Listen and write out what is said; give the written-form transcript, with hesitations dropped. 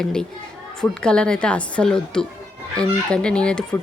food colour అయితే అస్సలు వద్దు, ఎందుకంటే నేనైతే ఫుడ్